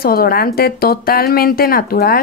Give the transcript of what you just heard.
Desodorante totalmente natural.